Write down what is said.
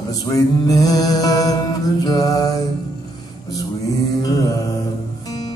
Is waiting in the drive as we arrive.